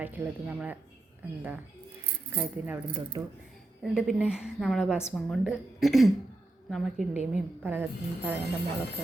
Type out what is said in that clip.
ബാക്കിയുള്ളത് നമ്മളെ കഴുത്തിന്റെ അവിടെയും തൊട്ടു. എന്നിട്ട് പിന്നെ നമ്മളെ ഭസ്മം കൊണ്ട് നമ്മൾ കിണ്ടിമയും പലകന്റെ മുകളൊക്കെ.